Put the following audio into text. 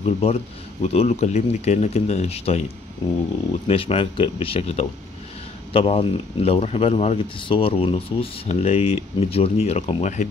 Bard وتقول له كلمني كأنك انت أينشتاين وتناقش معاك بالشكل دوت. طبعا لو رحنا بقى لمعالجة الصور والنصوص هنلاقي Midjourney رقم 1.